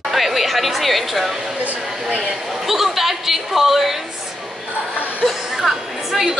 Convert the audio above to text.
Okay, wait, how do you say your intro? Welcome back, Jake Paulers. This is how you